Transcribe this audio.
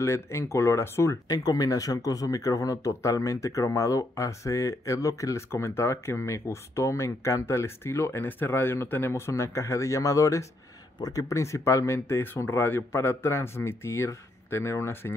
LED en color azul. En combinación con su micrófono totalmente cromado, es lo que les comentaba que me gustó, me encanta el estilo. En este radio no tenemos una caja de llamadores porque principalmente es un radio para transmitir, tener una señal.